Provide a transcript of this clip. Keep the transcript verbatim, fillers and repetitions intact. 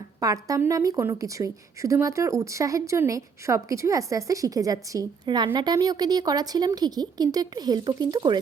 পারতাম না আমি কোনো কিছুই, শুধুমাত্র উৎসাহের জন্যে সব কিছুই আস্তে আস্তে শিখে যাচ্ছি। রান্নাটা আমি ওকে দিয়ে করাচ্ছিলাম ঠিকই, কিন্তু একটু হেল্পও কিন্তু করে।